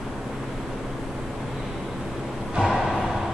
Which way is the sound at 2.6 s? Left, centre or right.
Centre.